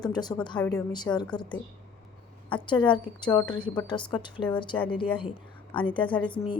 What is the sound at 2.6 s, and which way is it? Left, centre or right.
A woman's voice, centre.